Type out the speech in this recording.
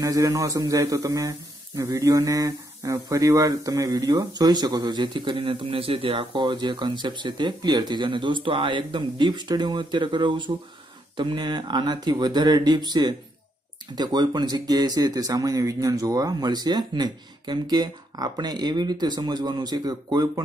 નજરે ન સમજાય તો તમે વિડીયોને ફરીવાર તમે વિડીયો જોઈ શકો છો, જેથી કરીને તમને છે તે આખો જે કન્સેપ્ટ છે તે ક્લિયર થઈ જાય. અને દોસ્તો, આ એકદમ ડીપ સ્ટડી હું અત્યારે કરાવું છું, તમને આનાથી વધારે ડીપ છે તે કોઈ પણ જગ્યાએ છે તે સામાન્ય વિજ્ઞાન જોવા મળશે નહીં. કેમ કે આપણે એવી રીતે સમજવાનું છે કે કોઈ પણ